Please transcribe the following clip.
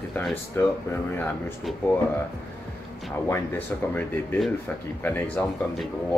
T'es un stop, amuse-toi pas à winder ça comme un débile. Fait qu'il prenait exemple comme des gros.